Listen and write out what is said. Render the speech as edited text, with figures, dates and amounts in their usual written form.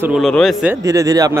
গুলো রয়েছে ধীরে ধীরে আপনার।